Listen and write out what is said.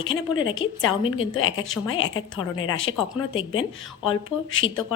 এখানে বলে রাখি, চাউমিন কিন্তু এক এক সময় এক এক ধরনের আসে। কখনো দেখবেন অল্প সিদ্ধ।